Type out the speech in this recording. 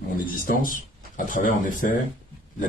Mon existence à travers en effet la